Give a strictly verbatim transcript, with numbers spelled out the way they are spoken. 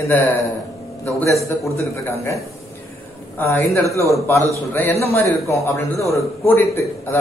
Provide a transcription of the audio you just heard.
இந்த இந்த உபதேசத்தை கொடுத்துக்கிட்டு இருக்காங்க. இந்த இடத்துல ஒரு பாடல் சொல்றேன், என்ன மாதிரி இருக்கும் அப்படின்றது ஒரு கோடிட்டு, அதாவது.